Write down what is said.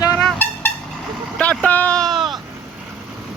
Tata.